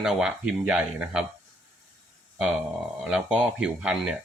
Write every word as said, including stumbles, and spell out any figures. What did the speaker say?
นวะพิมพ์ใหญ่นะครับ เอ่อแล้วก็ผิวพรรณเนี่ย